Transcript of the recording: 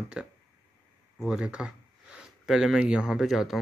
वो देखा, पहले मैं यहाँ पे जाता हूँ।